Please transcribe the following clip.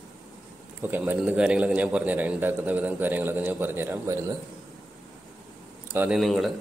Okay, മരുന്ന് കാര്യങ്ങളൊക്കെ ഞാൻ പറഞ്ഞുതരാം, ഉണ്ടാക്കുന്ന വിധം കാര്യങ്ങളൊക്കെ ഞാൻ പറഞ്ഞുതരാം. മരുന്ന് ആദ്യം നിങ്ങൾ